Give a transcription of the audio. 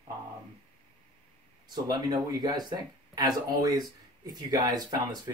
So let me know what you guys think. As always, if you guys found this video